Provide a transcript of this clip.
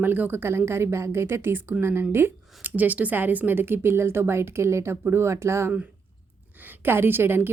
నార్మల్గా ఒక కలంకారీ బ్యాగ్ అయితే తీసుకున్నానండి. జస్ట్ శారీస్ మీదకి పిల్లలతో బయటకు వెళ్ళేటప్పుడు అట్లా క్యారీ చేయడానికి.